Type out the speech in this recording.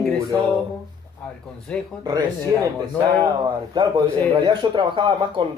Ingresábamos al consejo. Recién empezaban, claro, porque en realidad yo trabajaba más con